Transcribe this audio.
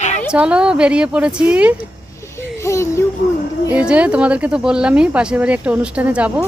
চলো বেরিয়ে পড়েছি। এই যে তোমাদেরকে তো বললামই পাশের বাড়ি একটা অনুষ্ঠানে যাব।